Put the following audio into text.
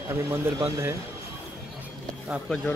अभी मंदिर बंद है, आपको।